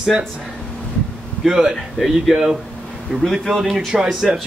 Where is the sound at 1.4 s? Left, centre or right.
Centre.